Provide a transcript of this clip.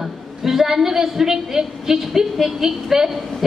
Düzenli ve sürekli hiçbir tetkik ve